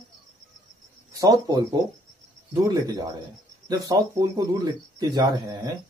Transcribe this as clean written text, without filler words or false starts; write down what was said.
South pole को दूर लेके जा रहे हैं। जब साउथ पोल को दूर लेके जा रहे हैं।